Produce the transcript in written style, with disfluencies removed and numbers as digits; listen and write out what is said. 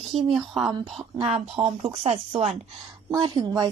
ที่มีความงามพร้อมทุกสัดส่วน เมื่อถึงวัย